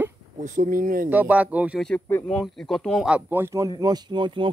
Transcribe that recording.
Kò sómi inú ẹ̀ nìyẹn. Tó bá kò ṣe pé wọ́n nǹkan tí wọ́n.